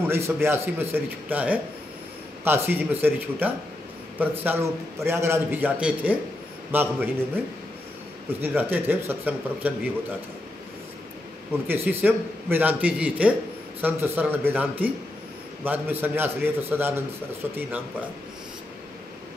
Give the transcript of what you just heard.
1982 में शरीर छूटा है, काशी जी में शरीर छूटा। प्रति साल वो प्रयागराज भी जाते थे माघ महीने में, कुछ दिन रहते थे, सत्संग प्रवचन भी होता था। उनके शिष्य वेदांती जी थे, संत शरण वेदांती, बाद में संन्यास लिए तो सदानंद सरस्वती नाम पड़ा।